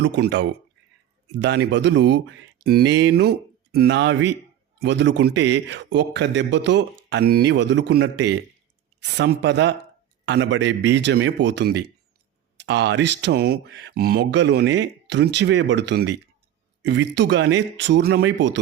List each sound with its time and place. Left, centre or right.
0.0 s speech: right